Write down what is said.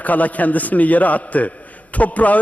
Kala kendisini yere attı. Toprağı.